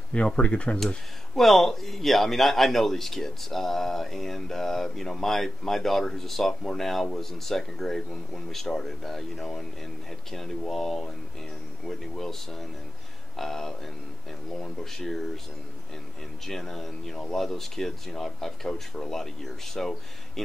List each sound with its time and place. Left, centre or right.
0.1 s speech: left
0.7 s speech: centre
12.2 s speech: centre
16.4 s speech: centre